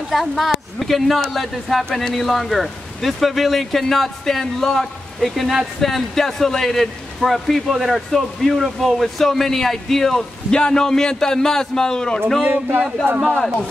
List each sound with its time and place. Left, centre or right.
0.1 s a man's voice: centre
13.3 s speech: left